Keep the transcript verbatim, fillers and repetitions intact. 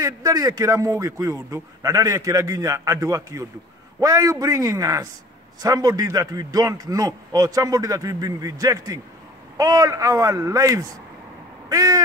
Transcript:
Ndarĩ ekĩra Mũgĩkũyũ ũndũ na ndarĩ ekĩra nginya andũ ake ũndũ. Why are you bringing us somebody that we don't know or somebody that we've been rejecting all our lives?